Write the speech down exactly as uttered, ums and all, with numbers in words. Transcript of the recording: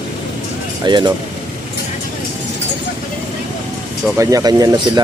Ayan o. So kanya-kanya na sila.